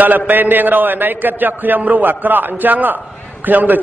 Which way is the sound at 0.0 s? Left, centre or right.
Right.